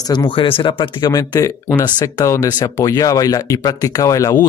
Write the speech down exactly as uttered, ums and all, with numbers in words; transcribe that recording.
Estas mujeres era prácticamente una secta donde se apoyaba y, la, y practicaba el abuso.